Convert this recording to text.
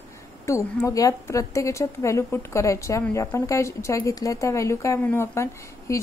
To. मग यात प्रत्येक याच्यात व्हॅल्यू पुट करायच्या. म्हणजे आपण काय ज्या घेतल्या त्या व्हॅल्यू काय म्हणू आपण ही?